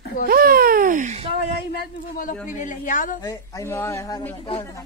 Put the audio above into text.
Solo yo y Melvin fuimos los privilegiados. Ahí me van a dejar en la casa.